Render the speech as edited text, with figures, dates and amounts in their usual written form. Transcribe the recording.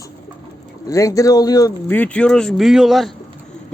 Renkleri oluyor, büyütüyoruz, büyüyorlar.